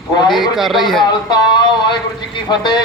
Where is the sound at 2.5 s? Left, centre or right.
Left.